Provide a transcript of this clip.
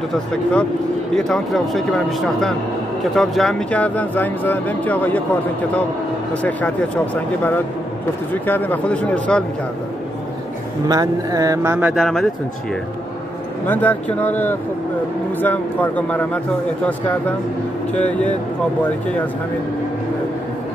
دو تا سه کتاب دیگه، تمام کتاب‌فروشایی که من می‌شناختن کتاب جمع می‌کردن، زنگ می‌زدن بهم که آقا یه کارتن کتاب نسخه خطی یا چاپ سنگی برات جفتجو کردیم و خودشون ارسال می‌کردن. منبع درآمدتون چیه؟ من در کنار خب موزم کارگاه مرمت رو احداث کردم که یه آب باریکه از همین.